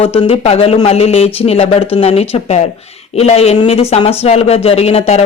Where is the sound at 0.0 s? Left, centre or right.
Left.